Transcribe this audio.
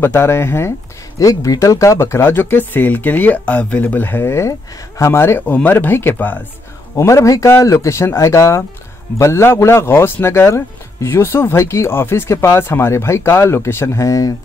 बता रहे हैं एक बीटल का बकरा जो कि सेल के लिए अवेलेबल है हमारे उमर भाई के पास। उमर भाई का लोकेशन आएगा बल्लागुड़ा गौस नगर, यूसुफ भाई की ऑफिस के पास हमारे भाई का लोकेशन है।